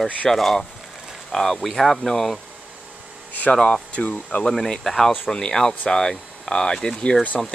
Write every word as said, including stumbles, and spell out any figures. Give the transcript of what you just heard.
Shut off. Uh, we have no shut off to eliminate the house from the outside. Uh, I did hear something.